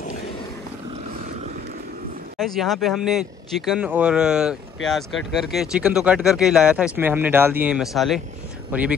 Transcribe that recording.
Guys यहाँ पे हमने चिकन और प्याज कट करके, चिकन तो कट करके ही लाया था, इसमें हमने डाल दिए हैं मसाले और ये भी।